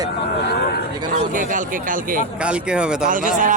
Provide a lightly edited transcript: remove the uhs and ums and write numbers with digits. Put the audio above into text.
কালকে কালকে কালকে কালকে হবে তাহলে না? কালকে।